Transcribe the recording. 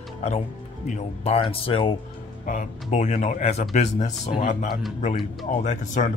I don't, buy and sell bullion as a business, so I'm not really all that concerned.